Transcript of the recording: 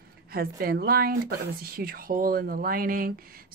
has been lined, but there was a huge hole in the lining.